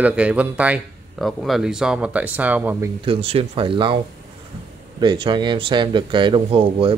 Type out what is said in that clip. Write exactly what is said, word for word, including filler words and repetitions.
Là cái vân tay, đó cũng là lý do mà tại sao mà mình thường xuyên phải lau để cho anh em xem được cái đồng hồ với.